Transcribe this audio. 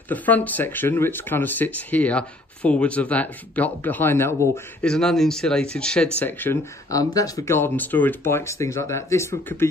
The front section, which kind of sits here forwards of that, behind that wall, is an uninsulated shed section. That's for garden storage, bikes, things like that. This could be